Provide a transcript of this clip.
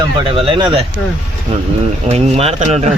Comfortable ಏನದ? ಹಿಂಗ್ ಮಾಡ್ತಾನೆ ನೋಡ್ರಿ.